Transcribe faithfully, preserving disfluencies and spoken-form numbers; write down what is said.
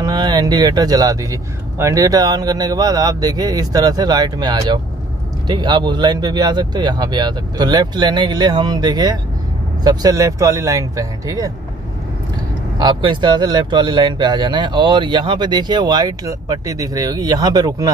Indicator जला दीजिए। और इंडिकेटर ऑन करने के बाद आप देखिए इस तरह से राइट में आ जाओ, ठीक। आप उस लाइन पे भी आ सकते हो, यहाँ भी आ सकते हो। तो लेफ्ट लेने के लिए हम देखिए सबसे लेफ्ट वाली लाइन पे हैं, ठीक है। आपको इस तरह से लेफ्ट वाली लाइन पे आ जाना है। और यहाँ पे देखिए वाइट पट्टी दिख रही होगी, यहाँ पे रुकना।